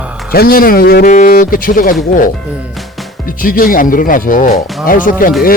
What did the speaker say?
작년에는 요렇게 쳐져가지고 이 지경이 안 늘어나서 알속기한테.